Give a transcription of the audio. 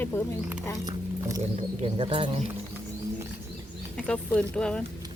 เพิ่มอีกตัง ต้องเปลี่ยนกระตั้งไง ให้เขาฟื้นตัวมัน